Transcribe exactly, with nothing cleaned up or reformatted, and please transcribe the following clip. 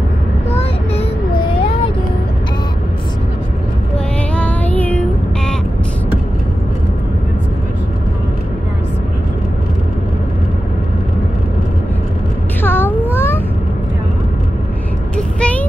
Lightning, where are you at? Where are you at? That's good. Um, sorted. Tara? Yeah. The thing.